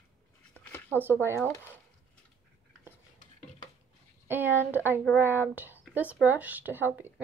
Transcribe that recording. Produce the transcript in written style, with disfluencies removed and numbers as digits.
also by e.l.f. And I grabbed this brush to help